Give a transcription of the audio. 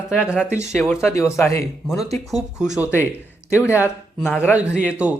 या घरातील शेवटचा दिवस आहे म्हणून ती खूप खुश होते. तेवढ्यात नागराज घरी येतो.